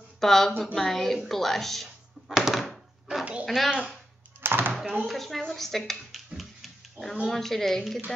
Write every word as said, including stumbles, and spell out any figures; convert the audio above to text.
Above my blush. Oh no, don't touch my lipstick. I don't want you to get that.